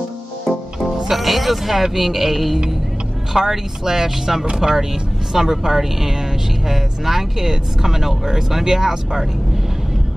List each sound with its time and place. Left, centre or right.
1.0 s speech: centre